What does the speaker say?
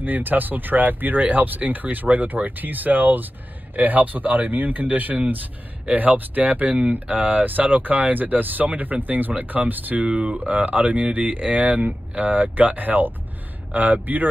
In the intestinal tract, butyrate helps increase regulatory T cells. It helps with autoimmune conditions. It helps dampen cytokines. It does so many different things when it comes to autoimmunity and gut health. Butyrate.